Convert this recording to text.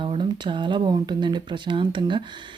రావడం చాలా బాగుంటుందండి ప్రశాంతంగా.